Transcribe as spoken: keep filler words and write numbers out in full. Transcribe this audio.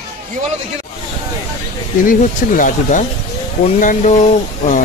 ইনি হচ্ছেন রাজুদা, অন্যান্য।